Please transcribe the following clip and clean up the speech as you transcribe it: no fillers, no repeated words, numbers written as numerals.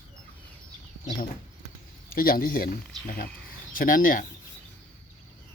นะครับ ก็อย่างที่เห็นนะครับ ฉะนั้นเนี่ย